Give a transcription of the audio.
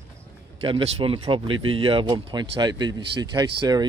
Again, this one would probably be 1.8 BBCK series.